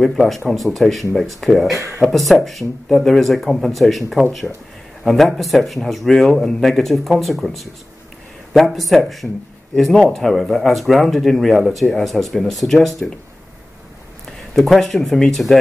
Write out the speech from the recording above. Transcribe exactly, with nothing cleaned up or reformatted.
Whiplash consultation makes clear, a perception that there is a compensation culture, and that perception has real and negative consequences. That perception is not, however, as grounded in reality as has been suggested. The question for me today